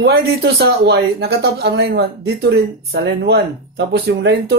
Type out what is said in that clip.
Y dito sa Y, nakatap ang line 1, dito rin sa line 1. Tapos yung line 2